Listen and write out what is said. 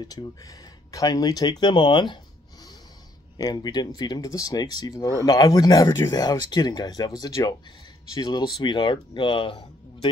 To kindly take them on. And we didn't feed them to the snakes, even though... No, I would never do that. I was kidding, guys. That was a joke. She's a little sweetheart. They